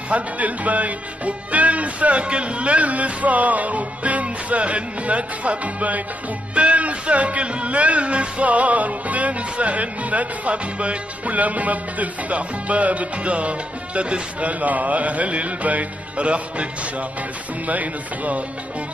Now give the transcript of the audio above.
حد البيت، وبتنسى كل اللي صار، وبتنسى انك حبيت، وبتنسى كل اللي صار، وبتنسى انك حبيت. ولما بتفتح باب الدار تتسأل على أهل البيت، رح تقشع اسمين صغار.